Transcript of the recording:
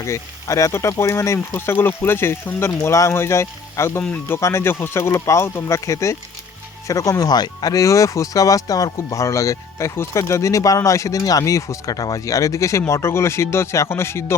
আর এতটা পরিমাণে এই ফুচকাগুলো ফুলেছে, সুন্দর মোলায়েম হয়ে যায়, একদম দোকানে যে ফুচকাগুলো পাও তোমরা খেতে সেরকমই হয়। আর এইভাবে ফুচকা ভাজতে আমার খুব ভালো লাগে, তাই ফুচকা যেদিনই বানানো হয় সেদিনই আমিই ফুচকাটা ভাজি। আর এদিকে সেই মটরগুলো সিদ্ধ হচ্ছে, এখনও সিদ্ধ।